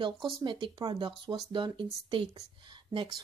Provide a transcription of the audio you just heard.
Cosmetic products was done in stages. Next.